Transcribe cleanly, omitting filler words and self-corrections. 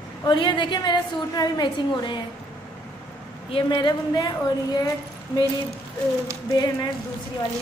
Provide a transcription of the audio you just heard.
और ये देखिए मेरे सूट में अभी मैचिंग हो रहे हैं। ये मेरे बंदे हैं और ये मेरी बहन है दूसरी वाली।